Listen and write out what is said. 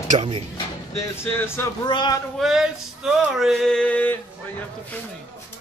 Dummy. This is a Broadway story. Why you have to fool me?